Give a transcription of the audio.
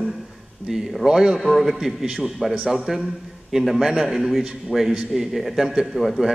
The royal prerogative issued by the Sultan in the manner in which where he attempted to have.